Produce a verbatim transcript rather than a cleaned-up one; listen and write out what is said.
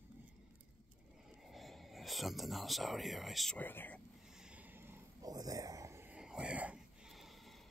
There's something else out here, I swear there. Over there. Where?